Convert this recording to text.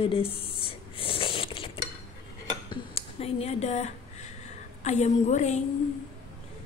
Pedes. Nah, ini ada ayam goreng.